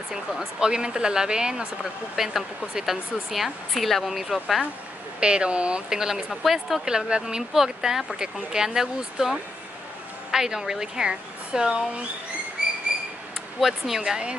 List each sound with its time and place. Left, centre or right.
0.6 s speech: right
2.1 s speech: centre
5.2 s speech: right
5.9 s a woman's voice: centre
6.8 s speech: centre
7.5 s a woman's voice: centre
10.3 s a woman's voice: centre
12.6 s train: right
13.6 s a woman's voice: centre